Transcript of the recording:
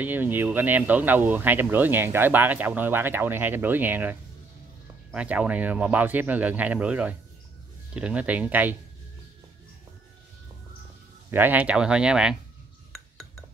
Nhiều anh em tưởng đâu 250.000, trời ba cái chậu này, ba cái chậu này 250.000 rồi. Ba chậu này mà bao ship nó gần 250 rồi, chứ đừng nói tiền cây. Gửi hai chậu này thôi nha các bạn.